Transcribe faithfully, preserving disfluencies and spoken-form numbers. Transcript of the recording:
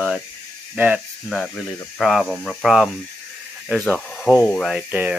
But that's not really the problem. The problem, there's a hole right there.